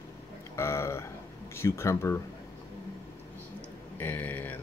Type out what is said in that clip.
Cucumber and